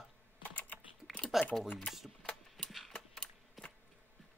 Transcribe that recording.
Get back over, you stupid.